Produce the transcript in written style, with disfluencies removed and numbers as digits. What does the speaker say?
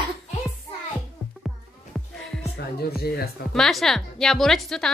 Маша, я бора чизо.